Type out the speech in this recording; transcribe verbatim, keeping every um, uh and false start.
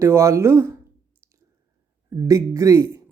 వాళ్ళు డిగ్రీ.